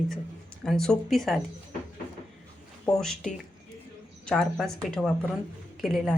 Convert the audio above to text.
आणि सोपी साधी पौष्टिक 4-5 पीठं वापरून केलेलं आहे.